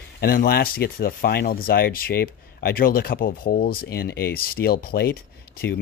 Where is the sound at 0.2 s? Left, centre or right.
Left.